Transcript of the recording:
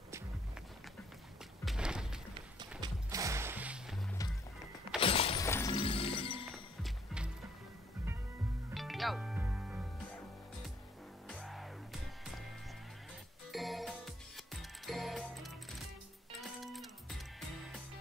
Yo.